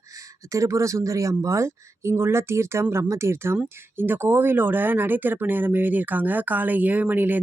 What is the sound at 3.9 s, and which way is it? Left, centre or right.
Speech, right.